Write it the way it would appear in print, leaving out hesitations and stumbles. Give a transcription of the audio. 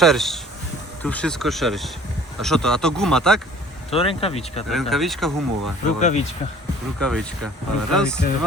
Sierść. Tu wszystko sierść. A co to? A to guma, tak? To rękawiczka taka. Rękawiczka gumowa. Rękawiczka. Rękawiczka. Raz, dwa.